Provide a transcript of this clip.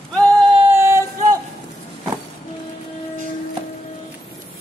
विश्राम।